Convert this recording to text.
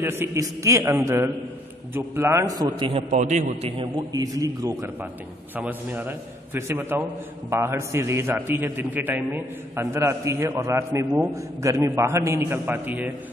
वजह से इसके अंदर जो प्लांट्स होते हैं, पौधे होते हैं, वो इजीली ग्रो कर पाते हैं। समझ में आ रहा है? फिर से बताऊं, बाहर से रेज आती है दिन के टाइम में, अंदर आती है और रात में वो गर्मी बाहर नहीं निकल पाती है।